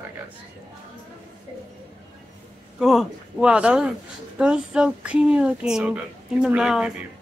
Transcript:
I guess. Oh, wow, that was so creamy looking So good. It's In the mouth. really Creamy.